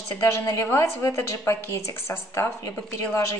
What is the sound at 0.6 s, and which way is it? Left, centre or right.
A woman's voice, left.